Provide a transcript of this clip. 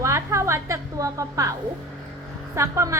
ว่าถ้าวัดจากตัวกระเป๋า สักประมาณ